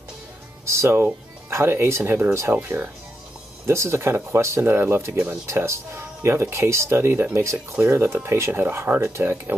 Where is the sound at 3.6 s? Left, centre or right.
Right.